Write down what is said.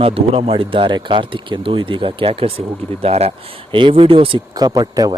ದೂರ ಮಾಡಿದ್ದಾರೆ ಕಾರ್ತಿಕ್ ಎಂದು ಇದೀಗ ಕ್ಯಾಕರಿಸಿ ಹೋಗಿದ್ದಾರೆ. ಈ ವಿಡಿಯೋ ಸಿಕ್ಕಾಪಟ್ಟೆ.